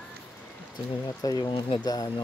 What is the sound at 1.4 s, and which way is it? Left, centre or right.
Speech, left.